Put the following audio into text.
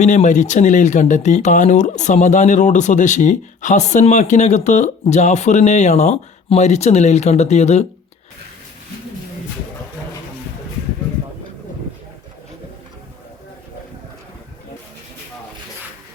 മരിച്ച നിലയിൽ കണ്ടെത്തി. താനൂർ സമദാനി റോഡ് സ്വദേശി ഹസൻ മാക്കിനകത്ത് ജാഫറിനെയാണ് മരിച്ച നിലയിൽ കണ്ടെത്തിയത്.